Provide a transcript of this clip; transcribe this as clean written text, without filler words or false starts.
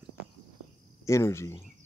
Energy.